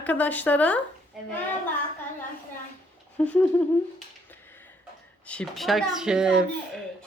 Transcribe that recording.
Arkadaşlara. Evet. Merhaba arkadaşlar. Şipşak Şef.